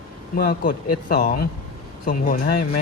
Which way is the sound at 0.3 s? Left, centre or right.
Left.